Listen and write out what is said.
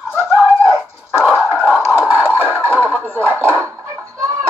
What is it?